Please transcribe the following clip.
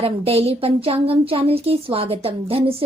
Daily పంచాంగం channel కి స్వాగతం. ధనుసు.